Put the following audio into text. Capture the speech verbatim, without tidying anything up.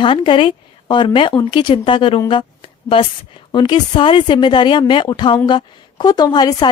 ध्यान करे और मैं उनकी चिंता करूंगा। बस उनकी सारी जिम्मेदारियां मैं उठाऊंगा, खुद तुम्हारी सारी।